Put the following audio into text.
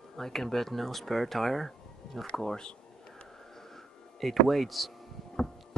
I can bet no spare tire, of course. It waits.